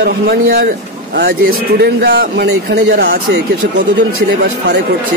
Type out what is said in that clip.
রহমানিয়ার যে স্টুডেন্টরা মানে এখানে যারা আছে, কতজন সিলেবাস ফারেক হচ্ছে?